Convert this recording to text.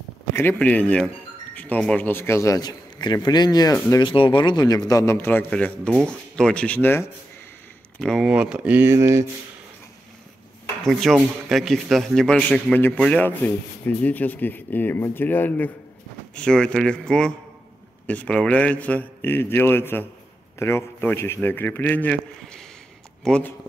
Крепление. Что можно сказать? Крепление навесного оборудования в данном тракторе двухточечное. Вот. И путем каких-то небольших манипуляций, физических и материальных, все это легко исправляется и делается трехточечное крепление под